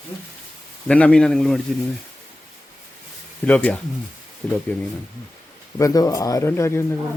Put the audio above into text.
ഇതെന്നാ മീനാണ് നിങ്ങൾ മേടിച്ചിരുന്നത്? തിലോപ്പിയ. തിലോപ്പിയ മീനാണ്. അപ്പോൾ എന്തോ ആരോന്റെ കാര്യം?